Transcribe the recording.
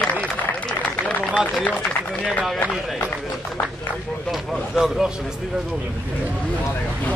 Jebo mater, joče se za njega, a ga ni zdaj. Dobro.